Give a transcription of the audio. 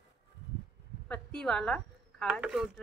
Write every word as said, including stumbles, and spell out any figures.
पत्ती वाला खाद जो।